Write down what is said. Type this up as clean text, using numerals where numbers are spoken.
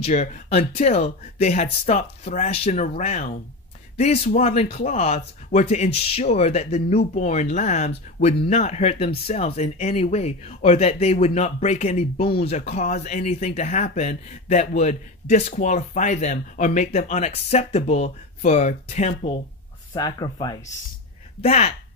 Until they had stopped thrashing around. These swaddling cloths were to ensure that the newborn lambs would not hurt themselves in any way, or that they would not break any bones or cause anything to happen that would disqualify them or make them unacceptable for temple sacrifice. That